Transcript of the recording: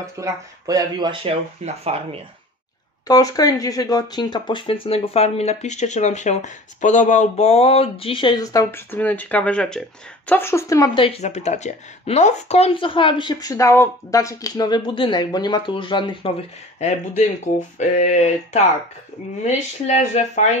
Która pojawiła się na farmie. To już koniec dzisiejszego odcinka poświęconego farmie. Napiszcie, czy wam się spodobał, bo dzisiaj zostały przedstawione ciekawe rzeczy. Co w szóstym update'cie, zapytacie? No w końcu chyba by się przydało dać jakiś nowy budynek, bo nie ma tu już żadnych nowych budynków. Tak, myślę, że fajnie.